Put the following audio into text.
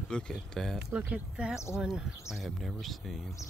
Look at that. Look at that one. I have never seen.